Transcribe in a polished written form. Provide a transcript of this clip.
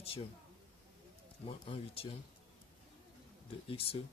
Moins 1 huitième de x.